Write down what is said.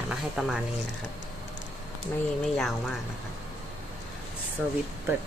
มาให้ประมาณนี้นะครับ ไม่ยาวมากนะครับ สวิตช์เปิด